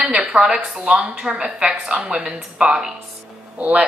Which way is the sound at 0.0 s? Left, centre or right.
Centre.